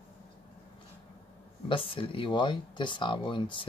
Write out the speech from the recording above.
بس ال EY 9.